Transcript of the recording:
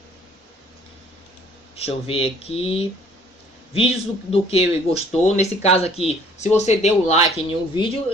Deixa eu ver aqui. Vídeos do que gostou. Nesse caso aqui, se você deu like em um vídeo,